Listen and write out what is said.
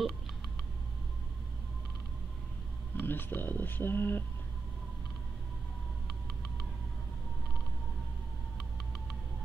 And it's the other side.